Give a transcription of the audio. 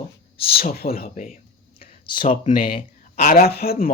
সফল হবে। স্বপ্নে আরাফাত।